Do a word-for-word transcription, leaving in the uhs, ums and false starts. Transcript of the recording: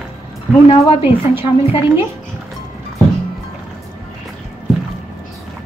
भुना हुआ बेसन शामिल करेंगे।